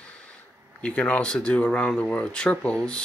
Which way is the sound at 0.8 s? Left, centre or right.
Left.